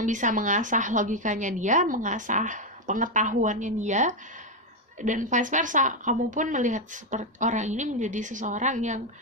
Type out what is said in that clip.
Bisa mengasah logikanya dia, mengasah pengetahuannya dia, dan vice versa, kamu pun melihat seperti orang ini menjadi seseorang yang